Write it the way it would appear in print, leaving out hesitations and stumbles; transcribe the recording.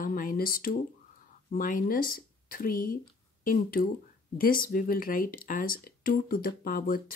Minus 2 minus 3 into this we will write as 2 to the power.